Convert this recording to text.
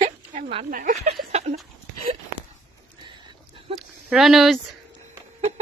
Em mặt này. Ranoj.